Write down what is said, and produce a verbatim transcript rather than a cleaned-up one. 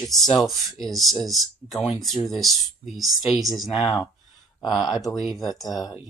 Itself is is going through this these phases now. Uh, I believe that uh, you